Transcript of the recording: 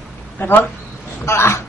Perdón.